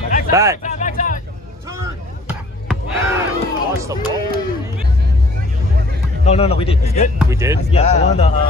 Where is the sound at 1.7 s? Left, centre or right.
Centre.